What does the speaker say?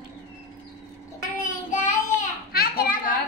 हाँ।